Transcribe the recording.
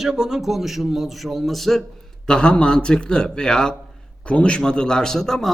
Bunun konuşulmuş olması daha mantıklı veya konuşmadılarsa da.